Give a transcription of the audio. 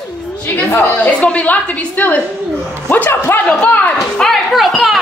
She can steal. It's going to be locked if you steal it. What you all plotting on? 5. All right, for real, 5.